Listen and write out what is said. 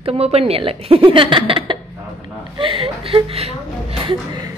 Có mua bên nhẹ lại.